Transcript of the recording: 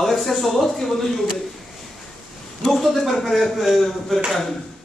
Але все солодке вони люблять. Ну, хто тепер перекаже?